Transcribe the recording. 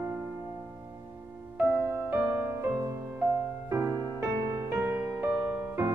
(no speech)